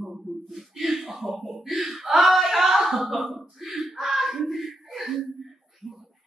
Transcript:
Oh,